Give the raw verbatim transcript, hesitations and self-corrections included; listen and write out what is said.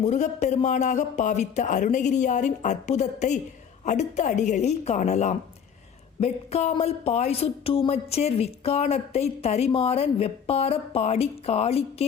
முருகப்பெருமானாகப் பாவித்த அருணகிரியாரின் அற்புதத்தை அடுத்த அடிகளில் காணலாம். வெட்காமல் பாய்சுற்றூமச்சேர் விக்கானத்தை தரிமாறன் வெப்பாரப் பாடிக் காளிக்கே.